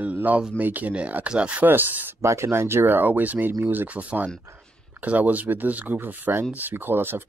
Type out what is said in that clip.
Love making it because at first, back in Nigeria, I always made music for fun. Because I was with this group of friends, we call ourselves